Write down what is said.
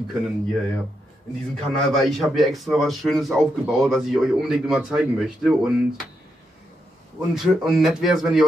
Können hier, ja, in diesem Kanal, weil ich habe hier extra was Schönes aufgebaut, was ich euch unbedingt immer zeigen möchte. Und nett wäre es, wenn ihr